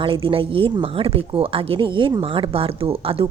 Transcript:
ನಾಳೆ ದಿನ ಏನು ಮಾಡಬೇಕು, ಹಾಗೇನೆ ಏನು ಮಾಡಬಾರ್ದು ಅದು.